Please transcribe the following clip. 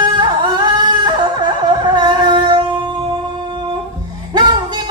น้องสิ